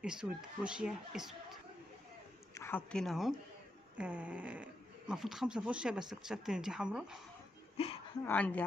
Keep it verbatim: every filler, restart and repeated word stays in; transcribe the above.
أسود فوشيا أسود. حاطين اهو، المفروض خمسة فوشيا بس اكتشفت ان دي حمراء. عندي.